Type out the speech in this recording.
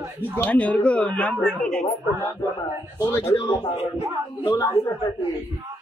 नानीहरूको नाम। तबला गीत गाउनु, तबला आउँछ?